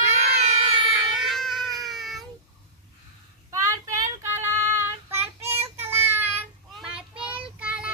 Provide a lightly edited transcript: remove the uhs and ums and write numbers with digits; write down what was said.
Purple color. Purple color. Purple color.